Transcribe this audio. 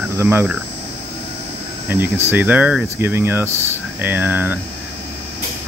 The motor. And you can see there it's giving us an